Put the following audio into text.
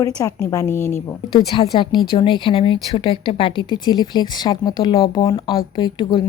করে চাটনি বানিয়ে নিব। তো ঝাল চাটনির জন্য এখানে আমি ছোট একটা বাটিতে চিলি ফ্লেক্স, স্বাদ মতো লবণ, অল্প একটু।